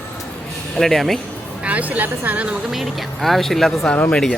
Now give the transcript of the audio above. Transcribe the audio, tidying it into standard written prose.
അല്ലേ ആമി? ആവശ്യമില്ലാത്ത സാധനം നമുക്ക് മേടിക്കാം. ആവശ്യമില്ലാത്ത സാധനവും മേടിക്കാം.